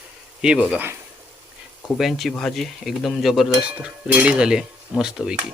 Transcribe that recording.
ही बघा, खुब्यांची भाजी एकदम जबरदस्त रेडी झाली आहे मस्तपैकी.